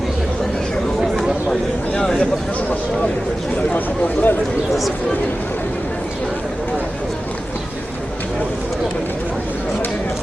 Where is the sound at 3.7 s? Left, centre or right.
Left.